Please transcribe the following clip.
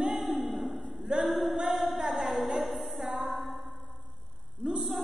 Menm, lè nou wè bagay lèd sa, nou.